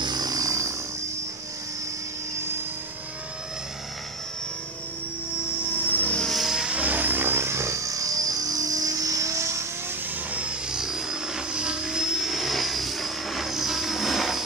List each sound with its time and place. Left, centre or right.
0.2 s helicopter: right
5.8 s aircraft: left
6.2 s vehicle: centre
6.5 s vehicle: centre
6.8 s vehicle: right
10.3 s vehicle: centre
10.8 s vehicle: centre